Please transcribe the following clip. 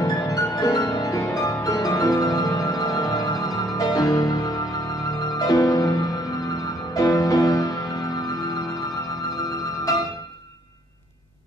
(no speech)